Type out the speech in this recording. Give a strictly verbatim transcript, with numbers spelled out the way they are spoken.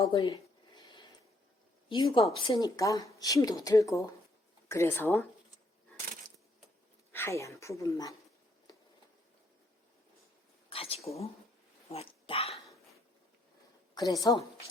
먹을 이유가 없으니까 힘도 들고 그래서 하얀 부분만 가지고 왔다. 그래서.